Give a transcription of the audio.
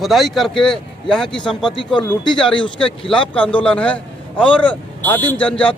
खुदाई करके यहाँ की संपत्ति को लूटी जा रही है, उसके खिलाफ का आंदोलन है। और आदिम जनजाति।